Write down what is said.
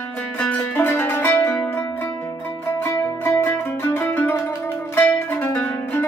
(no speech)